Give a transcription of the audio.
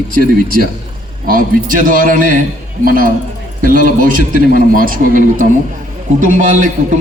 ఇచ్చేది విద్య. ఆ విద్య ద్వారానే మన పిల్లల భవిష్యత్తుని మనం మార్చుకోగలుగుతాము. కుటుంబాల్ని.